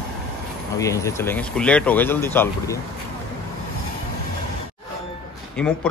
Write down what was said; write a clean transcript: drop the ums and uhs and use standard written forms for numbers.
अब यहीं से चलेंगे स्कूल, लेट हो गए, जल्दी चाल पड़िए। ये ऊपर।